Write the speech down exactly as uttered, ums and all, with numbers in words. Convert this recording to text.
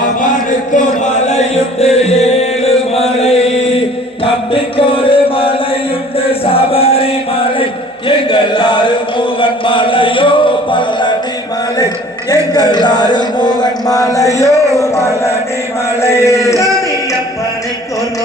ராமனுக்கு மலையுண்டு ஏழு மலை, தம்பிக்கொரு மலையுண்டு சபரிமலை. எங்கள் ஆறுமுகன் மலையோ பழனி மலை, எங்கள் ஆறுமுகன் மலையோ பழனி மலை. சாமி அப்பனுக்கு.